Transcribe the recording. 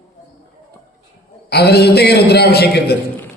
ಅದರ ಜೊತೆಗೆ ರುದ್ರಾಭಿಷೇಕ ಇರ್ತದೆ.